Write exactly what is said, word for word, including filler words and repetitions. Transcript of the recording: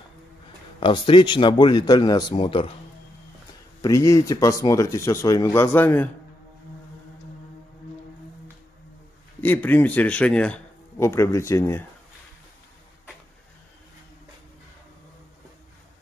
О встрече на более детальный осмотр. Приедете, посмотрите все своими глазами и примете решение о приобретении.